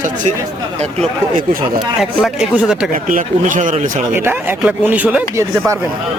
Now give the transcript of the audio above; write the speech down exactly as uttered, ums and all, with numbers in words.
চাচ্ছি এক লক্ষ একুশ হাজার। এক লাখ একুশ হাজার টাকা। এক লাখ উনিশ হাজার হলে ছাড়া যাবে। এটা এক লাখ উনিশ হলে দিয়ে দিতে পারবেন।